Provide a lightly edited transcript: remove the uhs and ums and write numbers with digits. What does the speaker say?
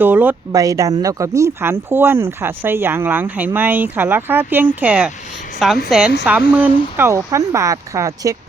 ตัวรถใบดันแล้วก็มีผานพ่วนค่ะ ใส่ยางหลังให้ใหม่ค่ะ ราคาเพียงแค่339,000 บาทค่ะ เช็ค